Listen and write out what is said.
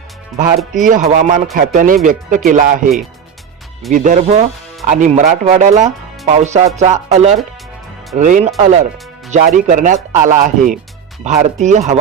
भारतीय हवामान खात्याने व्यक्त केला आहे. विदर्भ आणि मराठवाड्याला पावसाचा alert, rain alert जारी करण्यात आला आहे. भारतीय हवामान.